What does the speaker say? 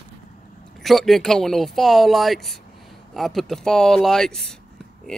Truck didn't come with no fog lights. I put the fog lights.